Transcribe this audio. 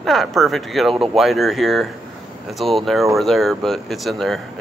Not perfect to get a little wider here. It's a little narrower there, but it's in there.